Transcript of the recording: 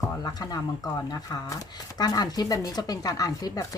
กรลัคนามังกรนะคะ การอ่านคลิปแบบนี้จะเป็นการอ่านคลิปแบบ